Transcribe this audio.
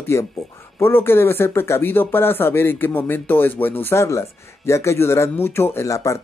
Tiempo, por lo que debe ser precavido para saber en qué momento es bueno usarlas, ya que ayudarán mucho en la partida.